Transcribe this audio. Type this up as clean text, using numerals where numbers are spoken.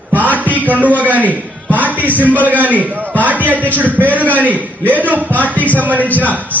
Party కండువా గాని, party symbol గాని, పార్టీ అధ్యక్షుడి పేరు గాని, లేదు పార్టీకి సంబంధించిన.